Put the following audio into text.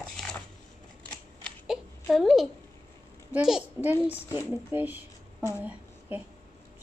Eh, Mami. Don't skip the page. Oh yeah. Okay.